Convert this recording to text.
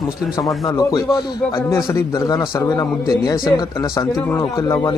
મુસ્લિમ સમાજના લોકોએ અજમેર શરીફ દરગાહના સર્વેના મુદ્દે ન્યાયસંગત અને શાંતિપૂર્ણ ઉકેલ લાવવાની.